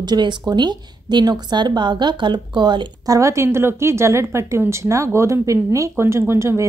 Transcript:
గుజ్జు వేసుకొని దీన్ని ఒకసారి బాగా కలుపుకోవాలి. తర్వాత ఇందులోకి జల్లెడ పట్టి ఉంచిన గోధుమ పిండిని కొంచెం కొంచెం.